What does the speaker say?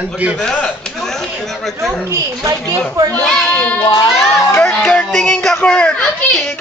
Look at that. Look at that. Look at that right there. Lucky, my gift for Lucky. Wow. Kurt, Kurt, tingin ka, Kurt!